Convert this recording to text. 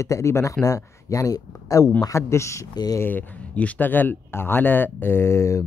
تقريبا إحنا يعني أو محدش يشتغل على.